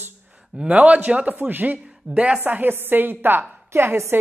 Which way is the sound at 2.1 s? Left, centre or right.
Right.